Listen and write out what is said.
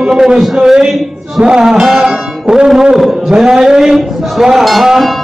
নমো বৈষ্ণবে স্বাহা। ওম নমো জয়ায় স্বাহা।